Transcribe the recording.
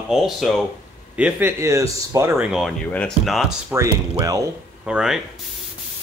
Also, if it is sputtering on you and it's not spraying well, all right,